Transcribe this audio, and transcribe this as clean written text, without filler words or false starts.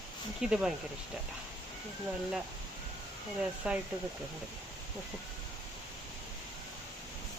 എനിക്കിത് ഭയങ്കര ഇഷ്ടമാണ്, നല്ല രസമായിട്ട് നിൽക്കുന്നുണ്ട്.